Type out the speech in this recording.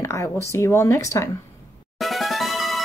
I will see you all next time.